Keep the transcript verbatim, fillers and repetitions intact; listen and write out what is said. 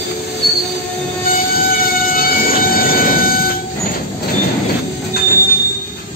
(no speech)